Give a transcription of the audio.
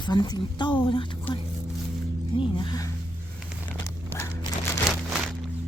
ฟันสิงโตนะทุกคน นี่นะคะ